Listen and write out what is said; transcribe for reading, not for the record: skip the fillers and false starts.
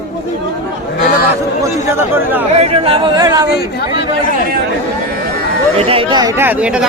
এটা এটা এটা এটা।